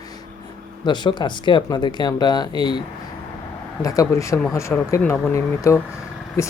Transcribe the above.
দর্শক, আজকে আপনাদেরকে আমরা এই ঢাকা বরিশাল মহাসড়কের নবনির্মিত।